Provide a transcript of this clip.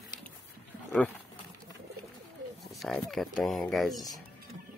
Side करते हैं guys.